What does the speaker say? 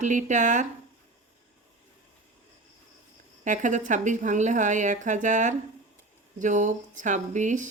Litre 1026 ভাঙলে হয় 1000 যোগ 26।